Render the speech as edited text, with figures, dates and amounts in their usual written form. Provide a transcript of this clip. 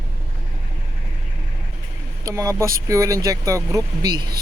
Ito mga boss, fuel injector Group B.